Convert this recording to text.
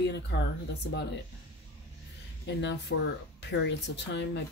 In a car, that's about it. And not for periods of time. My